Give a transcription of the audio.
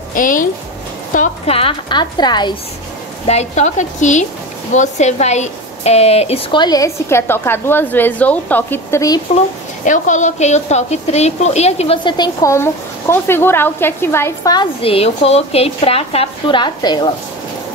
Em tocar atrás. Daí toca aqui, você vai escolher se quer tocar duas vezes ou toque triplo. Eu coloquei o toque triplo e aqui você tem como configurar o que é que vai fazer. Eu coloquei pra capturar a tela.